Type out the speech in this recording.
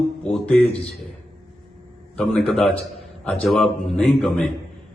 પોતે જ છે. તમને કદાચ આ જવાબ નહીં ગમે.